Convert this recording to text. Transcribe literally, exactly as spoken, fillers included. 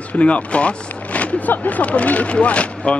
It's filling up fast. You can top this up for me if you want. Oh.